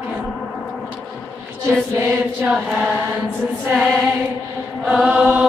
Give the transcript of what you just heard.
Just lift your hands and say, oh.